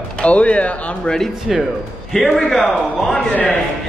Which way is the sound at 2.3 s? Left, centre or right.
Centre.